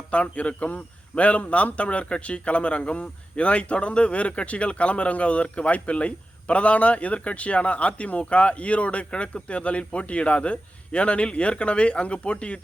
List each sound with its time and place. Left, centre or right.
0.1 s speech: left